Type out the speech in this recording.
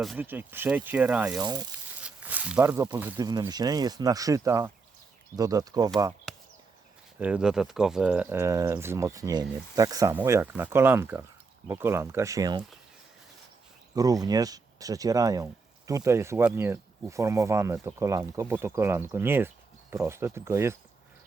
Zazwyczaj przecierają. Bardzo pozytywne myślenie, jest naszyta dodatkowe wzmocnienie. Tak samo jak na kolankach, bo kolanka się również przecierają. Tutaj jest ładnie uformowane to kolanko, bo to kolanko nie jest proste, tylko jest